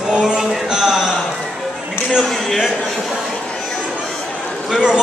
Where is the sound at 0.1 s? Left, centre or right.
Right.